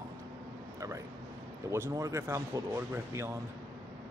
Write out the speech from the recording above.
All right. There was an Autograph album called Autograph Beyond.